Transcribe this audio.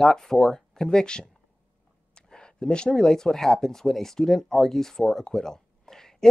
Not for conviction. The Mishnah relates what happens when a student argues for acquittal.